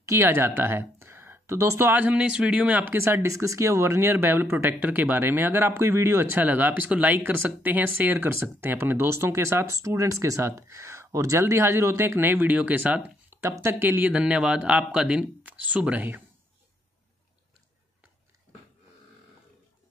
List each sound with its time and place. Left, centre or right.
0.0 s speech: right
1.9 s speech: centre
3.0 s speech: right
6.3 s speech: right
13.4 s speech: right
14.1 s speech: centre